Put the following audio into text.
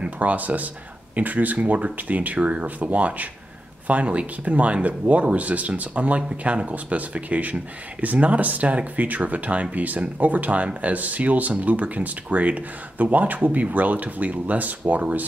Process, introducing water to the interior of the watch. Finally, keep in mind that water resistance, unlike mechanical specification, is not a static feature of a timepiece, and over time, as seals and lubricants degrade, the watch will be relatively less water resistant.